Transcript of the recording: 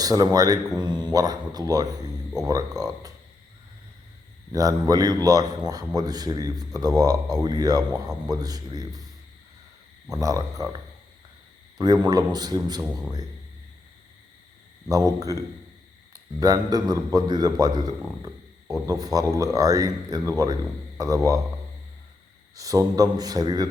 അസ്സലാമു അലൈക്കും വറഹ്മത്തുള്ളാഹി വബറകാതുഹു. ഞാൻ വലിയുല്ലാഹി മുഹമ്മദ് ഷെരീഫ് അഥവാ ഔലിയ മുഹമ്മദ് ഷെരീഫ് മണ്ണാറക്കാട്. പ്രിയമുള്ള മുസ്ലിം സമൂഹമേ, നമുക്ക് രണ്ട് നിർബന്ധിത ബാധ്യതകളുണ്ട്. ഒന്ന് ഫർള് ഐൻ എന്ന് പറയും, അഥവാ സ്വന്തം ശരീരത്തിൽ.